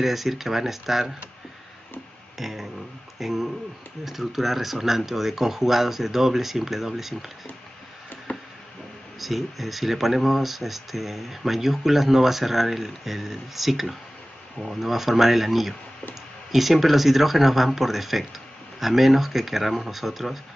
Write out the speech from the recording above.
Decir que van a estar en estructura resonante o de conjugados de doble, simple, doble, simple. ¿Sí? Si le ponemos mayúsculas no va a cerrar el ciclo o no va a formar el anillo. Y siempre los hidrógenos van por defecto, a menos que queramos nosotros.